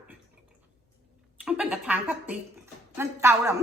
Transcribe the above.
มันเป็นกระถางพลาสติก มันเก่าแล้ว